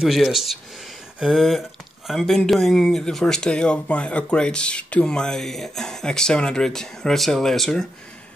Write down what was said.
Enthusiasts. I've been doing the first day of my upgrades to my X700 red cell laser.